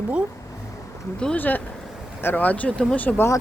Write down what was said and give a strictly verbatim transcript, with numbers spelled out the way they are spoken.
Був, дуже раджу, тому що багато.